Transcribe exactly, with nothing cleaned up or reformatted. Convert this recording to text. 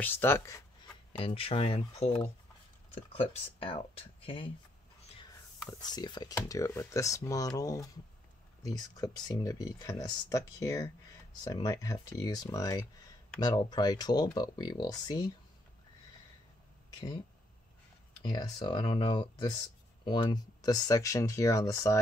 Stuck and try and pull the clips out. Okay, let's see if I can do it with this model. These clips seem to be kind of stuck here, so I might have to use my metal pry tool, but we will see. Okay, yeah, so I don't know, this one, this section here on the side.